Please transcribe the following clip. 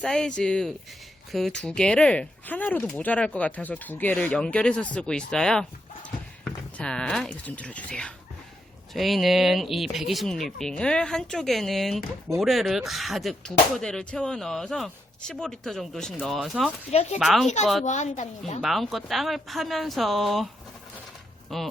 사이즈 그 두 개를 하나로도 모자랄 것 같아서 두 개를 연결해서 쓰고 있어요. 자, 이거 좀 들어주세요. 저희는 이 120 리빙을 한쪽에는 모래를 가득 두 포대를 채워 넣어서 15리터 정도씩 넣어서 이렇게 마음껏 좋아한답니다. 마음껏 땅을 파면서.